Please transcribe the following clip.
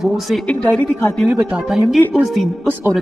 वो उसे एक डायरी दिखाते हुए बताता है कि उस दिन उस औरत।